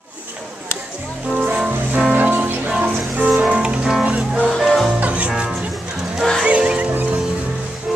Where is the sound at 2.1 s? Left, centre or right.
Right.